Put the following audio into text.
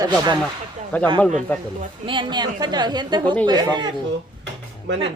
เขาเจ้าบ่มักเขาเจ้ามาลุ้นแต่ตัวนี้ แม่นแม่นเขาเจ้าเห็นแต่ มันก็มีอยู่สองคู่ มาเน้น